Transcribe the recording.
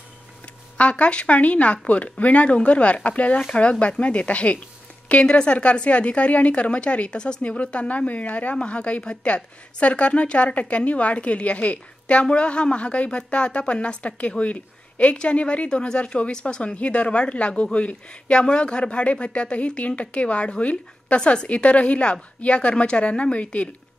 आकाशवाणी नागपूर, वीणा डोंगरवार आपल्याला ठळक बातम्या देत आहे. केंद्र सरकारचे अधिकारी आणि कर्मचारी तसंच निवृत्तांना मिळणाऱ्या महागाई भत्त्यात सरकारनं 4 टक्क्यांनी वाढ केली आहे. त्यामुळं हा महागाई भत्ता आता 50% होईल. 1 जानेवारी 2024 पासून ही दरवाढ लागू होईल. यामुळं घरभाडे भत्त्यातही 3% वाढ होईल. तसंच इतरही लाभ या कर्मचाऱ्यांना मिळतील.